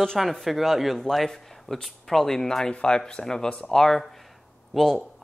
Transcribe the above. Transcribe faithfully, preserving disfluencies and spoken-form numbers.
Still trying to figure out your life, which probably ninety-five percent of us are, well,